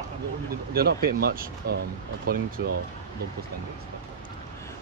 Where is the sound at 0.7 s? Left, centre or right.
Right.